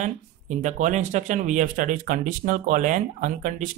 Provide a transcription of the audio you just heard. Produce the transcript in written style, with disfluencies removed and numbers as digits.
In the call instruction, we have studied conditional call and unconditional.